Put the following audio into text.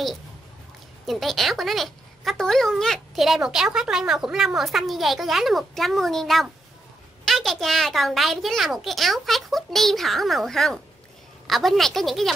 Nhìn tay áo của nó nè, có túi luôn nha. Thì đây một cái áo khoác loan màu khủng long màu xanh như vậy có giá là 110.000 đồng. Ai chà chà, còn đây chính là một cái áo khoác hoodie thỏ màu hồng. Ở bên này có những cái dòng.